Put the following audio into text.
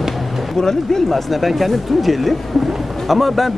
Buralı değilim aslında. Ben kendim Tunceli. Ama ben